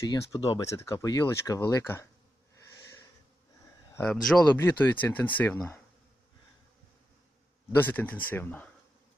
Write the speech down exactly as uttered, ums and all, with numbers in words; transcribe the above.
Їм сподобається така поїлочка велика. Е, Бджоли облітуються інтенсивно. Досить інтенсивно.